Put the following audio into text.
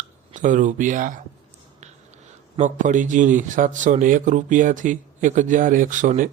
6 રૂપિયા. મગફળી ઝીણી 701 રૂપિયાથી 1100.